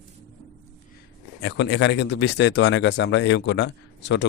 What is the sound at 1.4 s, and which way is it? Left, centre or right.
A man's voice, left.